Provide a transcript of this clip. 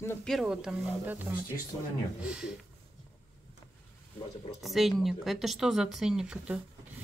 Ну, первого там нет, да? Там Естественно, нет. Батя просто Ценник. Это что за ценник это?